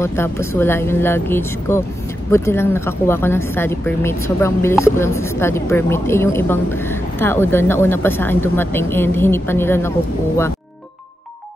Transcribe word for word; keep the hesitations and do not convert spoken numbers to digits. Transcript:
Tapos wala yung luggage ko. Buti lang nakakuha ko ng study permit. Sobrang bilis ko lang sa study permit. Eh yung ibang tao doon, nauna pa sa akin dumating and hindi pa nila nakukuha.